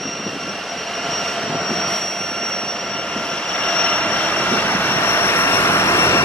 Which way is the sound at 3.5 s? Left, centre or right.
Centre.